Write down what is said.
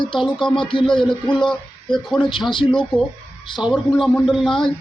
તાલુકામાંથી લઈ અને કુલ 186 લોકો સાવરકુંડલા મંડળના.